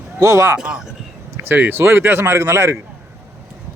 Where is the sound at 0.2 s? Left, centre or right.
Right.